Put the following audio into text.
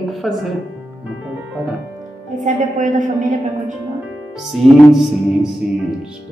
Que fazer, não pode parar. Recebe apoio da família para continuar? Sim, sim, sim. Eles